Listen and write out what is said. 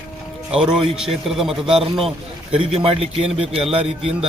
ಅವರು ಈ ಕ್ಷೇತ್ರದ ಮತದಾರರನ್ನು ಖರೀದಿ ಮಾಡಲಿಕ್ಕೆ ಏನು ಬೇಕು ಎಲ್ಲ ರೀತಿಯಿಂದ.